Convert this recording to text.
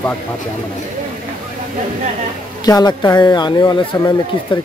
बाघ फांस यहाँ मनाने। क्या लगता है आने वाले समय में किस तरह?